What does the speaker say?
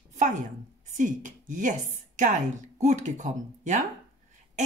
Feiern, Sieg, yes, geil, gut gekommen, ja?